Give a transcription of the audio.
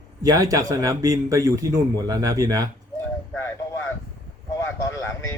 ย้ายจากสนามบินไปอยู่ที่นู่นหมดแล้วนะพี่นะ ใช่เพราะว่าตอนหลังนี่